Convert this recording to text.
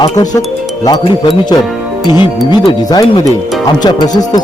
आकर्षक लाकडी फर्निचर, तीही विविध डिझाईन मध्ये. आमच्या प्रशस्त.